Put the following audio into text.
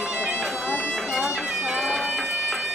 Sadhu, sadhu, sadhu.